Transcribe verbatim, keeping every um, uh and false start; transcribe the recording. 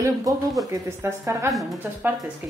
Un poco porque te estás cargando muchas partes que